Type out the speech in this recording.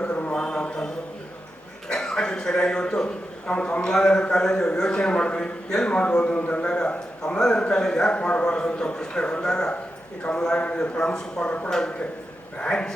ಮಾಡೋಣ ಅಂತಂದರು. ಅದಕ್ಕೆ ಸರಿಯಾಗಿ ಇವತ್ತು ನಾವು ಕಮಲಾನಗರ ಕಾಲೇಜು ಯೋಚನೆ ಮಾಡಿದ್ವಿ, ಎಲ್ಲಿ ಮಾಡ್ಬೋದು ಅಂತಂದಾಗ ಕಮಲಾನಗರ ಕಾಲೇಜ್ ಯಾಕೆ ಮಾಡಬಾರ್ದು ಅಂತ ಪ್ರಶ್ನೆ ಬಂದಾಗ ಈ ಕಮಲಾನಗರ ಪ್ರಾಂಶುಪಾಲರು ಕೂಡ ಅದಕ್ಕೆ.